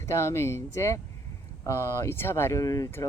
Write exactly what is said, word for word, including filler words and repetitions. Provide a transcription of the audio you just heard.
그 다음에 이제 어, 이 차 발효를 들어.